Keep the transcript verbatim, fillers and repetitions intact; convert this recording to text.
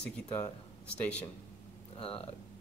Sugita Station. Uh,